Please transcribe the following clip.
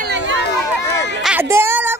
Ah, déjala.